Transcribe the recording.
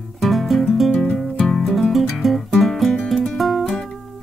(no speech)